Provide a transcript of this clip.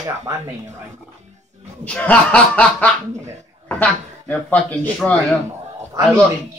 I got my man right. That fucking shrine, huh? I mean,